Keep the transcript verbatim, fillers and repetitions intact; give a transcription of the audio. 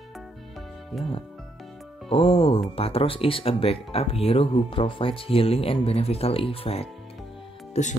Ya nggak? Oh, Patros is a backup hero who provides healing and beneficial effect. Terus.